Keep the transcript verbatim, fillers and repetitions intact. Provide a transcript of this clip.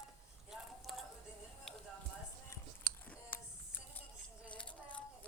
Yani bu para ödenir mi, ödenmez mi? Ee, senin de düşüncelerini merak ediyorum.